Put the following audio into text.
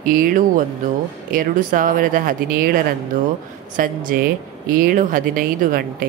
7/1/2017ರಂದು ಸಂಜೆ 7:15 ಗಂಟೆಗೆ.